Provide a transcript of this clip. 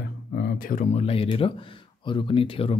थ्योरमहरूलाई हेरेर अरू पनि थ्योरम।